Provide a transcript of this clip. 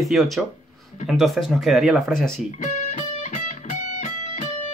18, entonces nos quedaría la frase así.